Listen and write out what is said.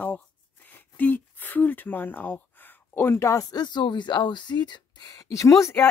Auch. Die fühlt man auch. Und das ist so, wie es aussieht. Ich muss ja